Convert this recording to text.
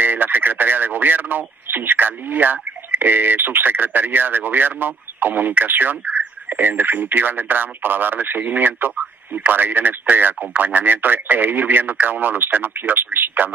La Secretaría de Gobierno, Fiscalía, Subsecretaría de Gobierno, Comunicación. En definitiva, le entramos para darle seguimiento y para ir en este acompañamiento e ir viendo cada uno de los temas que iba solicitando.